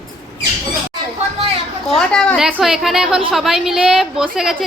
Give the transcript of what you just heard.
দেখো এখানে এখন সবাই মিলে বসে গেছে।